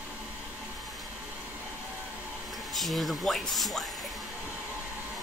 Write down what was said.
Got you the white flag.